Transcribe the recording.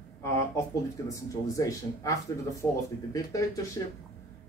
of political decentralization after the fall of the dictatorship.